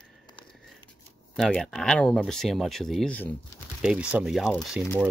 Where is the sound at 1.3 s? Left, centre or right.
Centre.